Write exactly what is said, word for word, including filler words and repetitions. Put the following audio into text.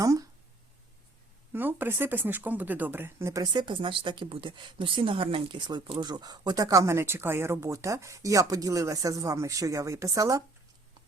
Ну, присипе сніжком, буде добре. Не присипе, значить, так і буде. Ну, сіно гарненький слой положу. Отака в мене чекає робота. Я поділилася з вами, що я виписала.